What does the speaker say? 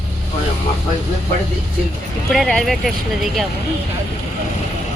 ఇప్పుడే రైల్వే స్టేషన్లో దిగాము.